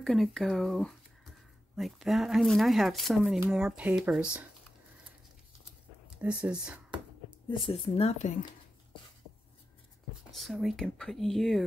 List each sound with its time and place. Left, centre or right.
0.0 s speech: centre
6.0 s speech: centre
7.4 s speech: left
10.3 s speech: centre